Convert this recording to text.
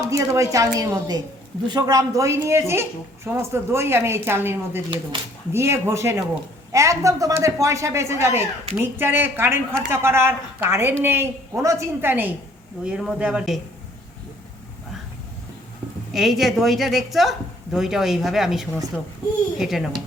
দিয়ে দেবো এই চালনির মধ্যে। 200 গ্রাম দই নিয়েছি, সমস্ত দই আমি এই চালনির মধ্যে দিয়ে দেবো, দিয়ে ঘষে নেবো। একদম তোমাদের পয়সা বেঁচে যাবে। মিক্সচারে কারেন্ট খরচা করার কারেন্ট নেই, কোনো চিন্তা নেই। দইয়ের মধ্যে আবার এই যে দইটা দেখছো, দইটাও এইভাবে আমি সমস্ত ফেটে নেবো।